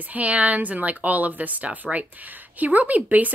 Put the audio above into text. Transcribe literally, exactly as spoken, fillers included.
Hands and like all of this stuff, right? He wrote me basically